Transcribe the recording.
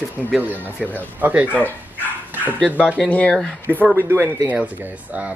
15 billion ng PhilHealth. Okay, so let's get back in here. Before we do anything else, guys,